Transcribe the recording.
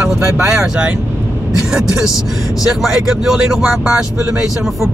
Dat wij bij haar zijn. Dus zeg maar, ik heb nu alleen nog maar een paar spullen mee, zeg maar, voor